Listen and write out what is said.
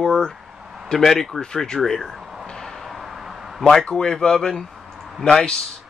Dometic refrigerator. Microwave oven, nice.